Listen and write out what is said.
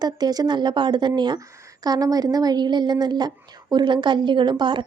അത്യാവശ്യം നല്ല പാട് തന്നെയാണ്. കാരണം വരുന്ന വഴിയിലെല്ലാം നല്ല ഉരുളൻ കല്ലുകളും പാറ.